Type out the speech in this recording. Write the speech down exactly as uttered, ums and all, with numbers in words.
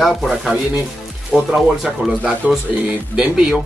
Por acá viene otra bolsa con los datos eh, de envío.